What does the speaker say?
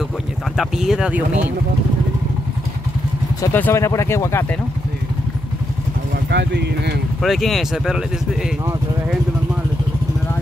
Coño, tanta piedra, Dios mío. O sea, toda esa vaina por aquí es aguacate, ¿no? Sí. Aguacate y guineo. ¿Pero de quién es ese? Pedro, No, eso es de gente normal, eso es de.